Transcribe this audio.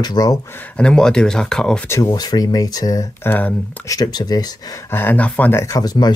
Roll, and then what I do is I cut off 2 or 3 meter strips of this, and I find that it covers most.